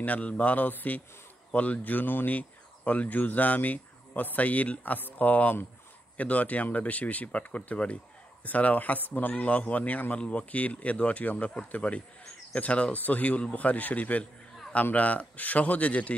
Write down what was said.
মিনাল বারাসি ওয়াল জুনুনি ওয়াল জুজামি ওয়া সাইয়িল আসকাম, এ দোয়াটি আমরা বেশি বেশি পাঠ করতে পারি। এছাড়াও হাসবুনাল্লাহু ওয়া নি'মাল ওয়াকিল, এ দোয়াটিও আমরা পড়তে পারি। এছাড়াও সহিহুল বুখারী শরীফের আমরা সহজে যেটি